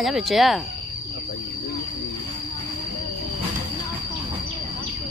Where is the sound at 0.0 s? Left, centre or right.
Centre.